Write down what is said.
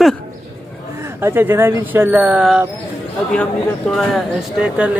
अच्छा जनाब, इंशाल्लाह अभी हम इधर थोड़ा स्टे कर।